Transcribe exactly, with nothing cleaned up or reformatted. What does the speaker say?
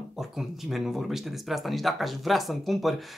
Oricum, nimeni nu vorbește despre asta, nici dacă aș vrea să-mi cumpăr